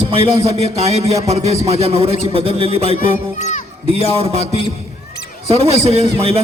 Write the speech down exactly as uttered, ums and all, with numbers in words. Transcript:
महिलांसाठी काहे दिया परदेस, माझ्या नवऱ्याची बदललेली बायको, दिया और बाती, सर्व सिरियल्स महिला.